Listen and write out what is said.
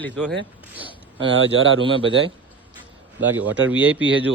લીધો છે અને હવે જરા રૂમે બધાય. બાકી હોટલ વીઆઈપી છે જો.